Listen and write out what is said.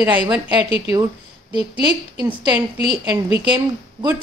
Driven attitude, they clicked instantly and became good.